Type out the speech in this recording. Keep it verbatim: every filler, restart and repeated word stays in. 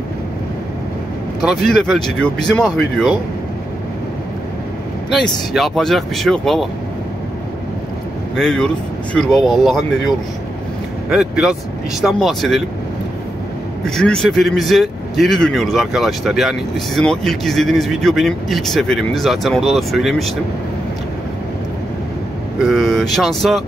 Trafiği de felç ediyor, bizi mahvediyor. Neyse, yapacak bir şey yok baba. Ne diyoruz? Sür baba, Allah'ın dediği olur. Evet, biraz işten bahsedelim. Üçüncü seferimize geri dönüyoruz arkadaşlar. Yani sizin o ilk izlediğiniz video benim ilk seferimdi. Zaten orada da söylemiştim. Ee, şansa